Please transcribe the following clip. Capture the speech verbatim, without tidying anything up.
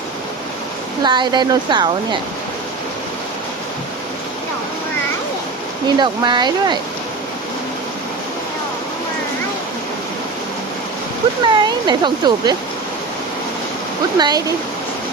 ลายไดโนเสาร์เนี่ย ดอกไม้ มีดอกไม้ด้วย ดอกไม้ Good night ไหนส่งจูบดิ Good night ดิ